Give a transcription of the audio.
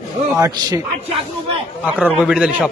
811 रुपये. 811 रुपये बीट झाली.